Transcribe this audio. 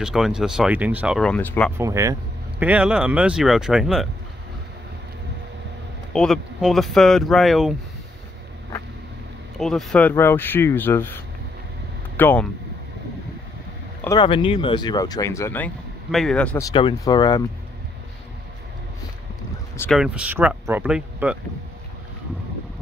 Just gone into the sidings that were on this platform here. But yeah, look, a Merseyrail train, look. All the third rail shoes have gone. Oh, they're having new Merseyrail trains, aren't they? Maybe that's going for scrap probably, but.